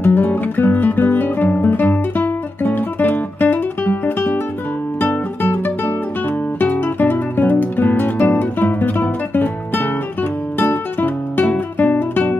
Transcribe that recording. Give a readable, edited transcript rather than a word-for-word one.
(no speech)